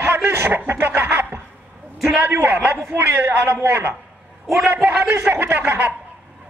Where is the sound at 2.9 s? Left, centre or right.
Right.